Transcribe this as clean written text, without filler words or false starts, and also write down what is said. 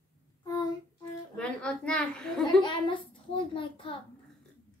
Burn out na. I must hold my cup.